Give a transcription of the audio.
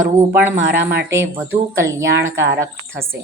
મરવું પણ મારા માટે વધુ કલ્યાણકારક થશે.